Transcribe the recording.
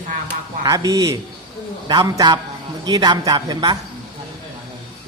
ขา B ดำจับ เมื่อกี้ดำจับเห็นปะ